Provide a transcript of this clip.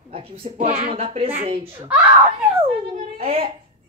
Aqui você pode mandar presente. Oh, não! É.